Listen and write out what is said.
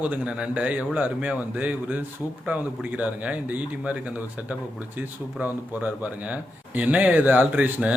போதுங்க நண்டை எவ்வளோ அருமையாக வந்து இவர் சூப்பராக வந்து பிடிக்கிறாருங்க. இந்த ஈட்டி மாதிரி இருக்க அந்த ஒரு செட்டப்பை பிடிச்சி சூப்பராக வந்து போகிறாரு பாருங்க. என்ன இது ஆல்ட்ரேஷனு?